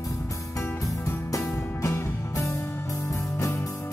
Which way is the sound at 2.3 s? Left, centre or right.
Left.